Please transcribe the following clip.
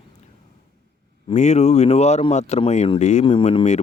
మీరు వినువారు మాత్రమై ఉండి మిమ్మల్ని మీరు.